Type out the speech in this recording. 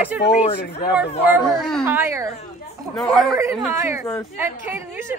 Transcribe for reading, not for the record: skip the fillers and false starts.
Forward and grab the water. Forward and higher. No, forward and higher. First. And Caden, you should.